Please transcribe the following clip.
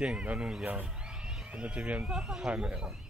电影当中一样，真的这边太美了。